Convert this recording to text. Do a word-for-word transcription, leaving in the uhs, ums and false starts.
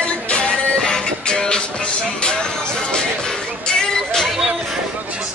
Cadillac, girls, put some miles on it. Anything you want, just.